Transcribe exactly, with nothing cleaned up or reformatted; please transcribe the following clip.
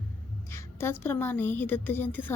त्याचप्रमाणे ही दत्तजयंती.